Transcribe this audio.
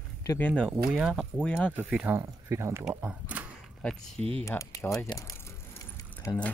这边的乌鸦是非常非常多啊，它骑一下，飘一下，可能。